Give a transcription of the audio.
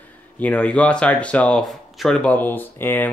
You know, you go outside yourself, destroy the bubbles, and